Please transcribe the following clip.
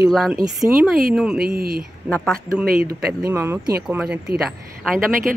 Lá em cima e na parte do meio do pé do limão, não tinha como a gente tirar. Ainda bem que ele